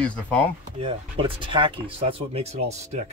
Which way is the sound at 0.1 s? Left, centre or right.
Centre.